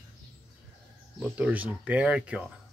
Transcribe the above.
Motorzinho Perk, ó.